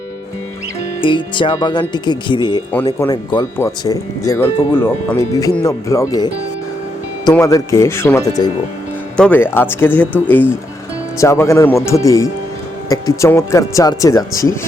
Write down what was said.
এই চা বাগানটিকে ঘিরে অনেক অনেক গল্প আছে, যে গল্পগুলো আমি বিভিন্ন ব্লগে তোমাদেরকে শোনাতে চাইব। তবে আজকে যেহেতু এই চা বাগানের মধ্য দিয়েই একটি চমৎকার চার্চে যাচ্ছি,